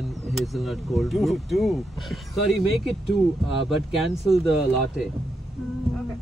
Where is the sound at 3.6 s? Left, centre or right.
Centre.